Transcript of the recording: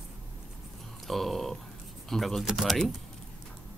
তো আমরা বলতে পারি।